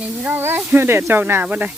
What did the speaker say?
นี่พี่น้องเอ้ย แดดช่องหน้าบ่ได้